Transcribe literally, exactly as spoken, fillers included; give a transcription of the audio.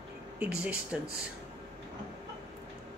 existence.